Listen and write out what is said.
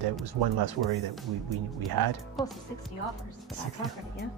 That was one less worry that we had. Close to 60 offers for that property, yeah.